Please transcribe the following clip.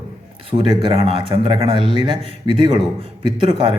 ಸೂರ್ಯಗ್ರಹಣ, ಚಂದ್ರಗ್ರಹಣದಲ್ಲಿನ ವಿಧಿಗಳು, ಪಿತೃಕಾರ್ಯ.